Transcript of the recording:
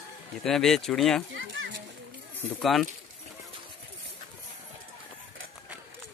जितने भी चूड़ियाँ दुकान।